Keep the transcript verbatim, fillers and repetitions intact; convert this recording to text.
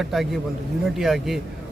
ಒಗ್ಗಟ್ಟಾಗಿ, ಒಂದು ಯೂನಿಟಿಯಾಗಿ.